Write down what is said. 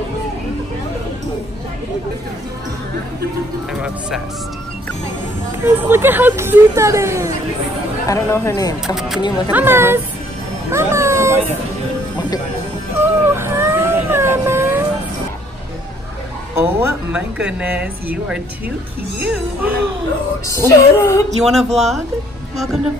I'm obsessed. Guys, look at how cute that is. I don't know her name. Oh, can you look at the camera? Mamas! Mamas! Oh, hi, Mamas! Oh my goodness, you are too cute. Shut up. You want to vlog? Welcome to